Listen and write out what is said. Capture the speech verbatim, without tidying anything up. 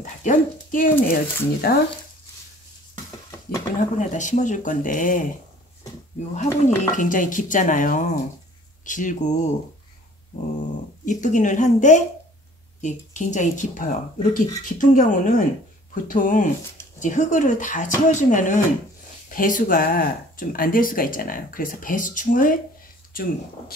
다 떼내어 줍니다. 예쁜 화분에다 심어줄 건데 이 화분이 굉장히 깊잖아요. 길고 어, 이쁘기는 한데 이게 굉장히 깊어요. 이렇게 깊은 경우는 보통 이제 흙으로 다 채워주면은 배수가 좀 안 될 수가 있잖아요. 그래서 배수층을 좀